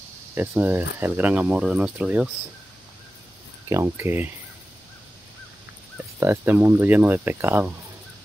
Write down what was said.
Es el gran amor de nuestro Dios, que aunque está este mundo lleno de pecado,